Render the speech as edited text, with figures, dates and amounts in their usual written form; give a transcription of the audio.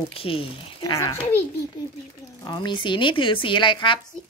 เค อ๋อมีสีนี่ถือสีอะไรครับ สี